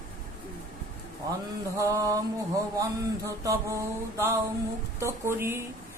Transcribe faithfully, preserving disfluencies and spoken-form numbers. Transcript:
অন্ধ মোহবন্ধ তব দাও মুক্ত করি।